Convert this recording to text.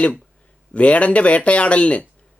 വേടന്റെ വേട്ടയാടലിന്.